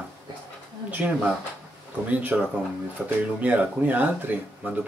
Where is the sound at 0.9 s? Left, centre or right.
Right.